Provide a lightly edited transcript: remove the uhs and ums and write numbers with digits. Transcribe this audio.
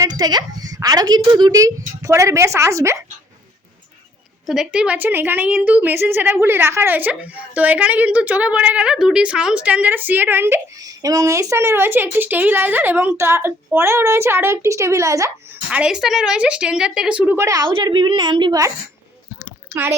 থেকে আরও কিন্তু দুটি ফোরের বেস আসবে। তো দেখতেই পাচ্ছেন, এখানে কিন্তু মেশিন সেটআপগুলি রাখা রয়েছে। তো এখানে কিন্তু চোখে পড়ে গেল দুটি সাউন্ড স্ট্যান্ডার্ডের CA20 এবং এই স্থানে রয়েছে একটি স্টেবিলাইজার এবং তার পরেও রয়েছে আরও একটি স্টেবিলাইজার। আর এই স্থানে রয়েছে স্ট্রেঞ্জার থেকে শুরু করে আউজার বিভিন্ন অ্যাম্পলিফায়ার। আর।